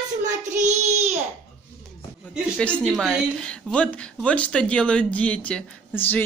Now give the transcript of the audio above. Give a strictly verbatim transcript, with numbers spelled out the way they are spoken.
Смотри! Вот теперь снимает. Вот, вот что делают дети с